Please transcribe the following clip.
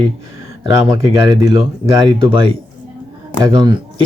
আমাকে গাড়ি দিল। গাড়ি তো ভাই এখন।